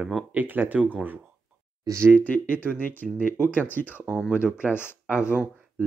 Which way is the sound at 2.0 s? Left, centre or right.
Left.